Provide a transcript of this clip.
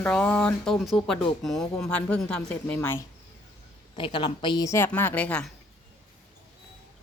ร้อนๆต้มซุปกระดูกหมูคมพันธุ์เพิ่งทำเสร็จใหม่ๆ ใส่กะหล่ำปีแซ่บมากเลยค่ะ